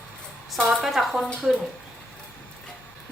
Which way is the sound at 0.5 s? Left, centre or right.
Centre.